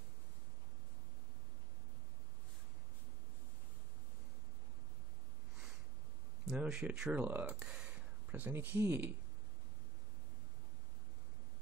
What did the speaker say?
No shit, Sherlock. Press any key.